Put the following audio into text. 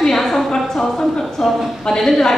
यहाँ सङ्कट छ, सङ्कट छ भनेर नि।